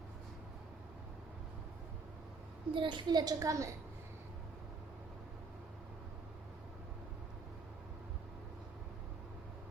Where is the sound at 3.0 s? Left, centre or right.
Right.